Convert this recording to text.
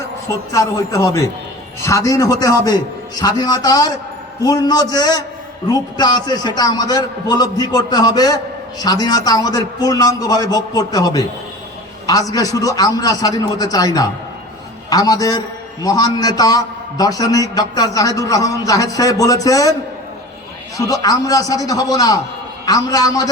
সোচ্চার হইতে হবে, স্বাধীন হতে হবে। স্বাধীনতার পূর্ণ যে রূপটা আছে সেটা আমাদের উপলব্ধি করতে হবে, স্বাধীনতা আমাদের পূর্ণাঙ্গভাবে ভোগ করতে হবে। আজকে শুধু আমরা স্বাধীন হতে চাই না, আমাদের মহান নেতা দার্শনিক ডক্টর জাহেদুর রহমান জাহেদ সাহেব বলেছেন, শুধু আমরা স্বাধীন হব না, আমরা আমাদের।